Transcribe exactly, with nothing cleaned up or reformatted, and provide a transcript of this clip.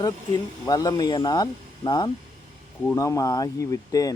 கரத்தின் வல்லமையினால் நான் குணமாகிவிட்டேன்.